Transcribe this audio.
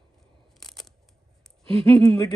Look.